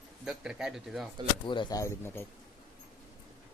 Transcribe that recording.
Doctor કાઢ્યું છે, colour પૂરો છે આવી રીતના કંઈક.